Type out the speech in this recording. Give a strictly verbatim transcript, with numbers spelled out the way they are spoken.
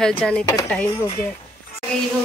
घर जाने का टाइम हो गया। गई हूँ।